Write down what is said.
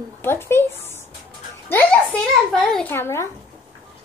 Butt face? Did I just say that in front of the camera?